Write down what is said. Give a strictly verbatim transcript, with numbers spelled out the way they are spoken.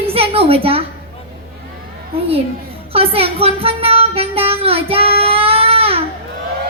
เสียงหนูไหมจ๊ะ ได้ยิน ขอเสียงคนข้างนอกดังๆหน่อยจ้า